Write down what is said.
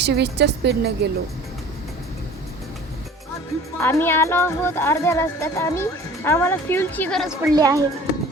120च्या स्पीडनं गेलो. आम्ही आलो आहोत अर्ध्या रस्त्यात आणि आम्हाला फ्युलची गरज पडली आहे.